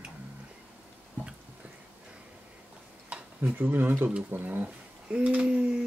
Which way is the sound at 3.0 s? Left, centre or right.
Right.